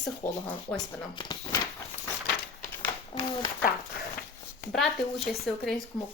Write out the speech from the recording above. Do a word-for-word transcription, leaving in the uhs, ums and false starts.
Психологом. Ось вона. О, так. Брати участь в всеукраїнському.